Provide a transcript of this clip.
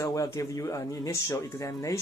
Will give you an initial examination.